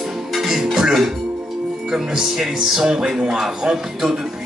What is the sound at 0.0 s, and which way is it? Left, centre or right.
Music, centre.